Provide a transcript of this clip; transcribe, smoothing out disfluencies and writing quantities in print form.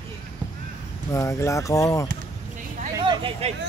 បាទកីឡាករ។